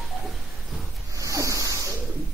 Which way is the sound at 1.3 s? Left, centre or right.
Right.